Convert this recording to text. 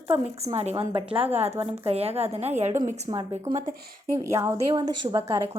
Mix ಮಾಡಿ ಒಂದು ಬಟ್ಲಾಗ ಅಥವಾ ನಿಮ್ಮ ಕೈಯಾಗ ಅದನ್ನು ಎರಡು ಮಿಕ್ಸ್ ಮಾಡಬೇಕು. ಮತ್ತು ನೀವು ಯಾವುದೇ ಒಂದು ಶುಭ ಕಾರ್ಯಕ್ಕೆ.